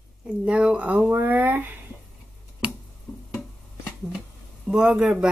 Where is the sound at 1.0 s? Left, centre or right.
Right.